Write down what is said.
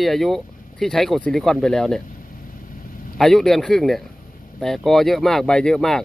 อายุที่ใช้กรดซิลิคอนไปแล้วเนี่ย อายุเดือนครึ่งเนี่ย แต่กอเยอะมากใบเยอะมาก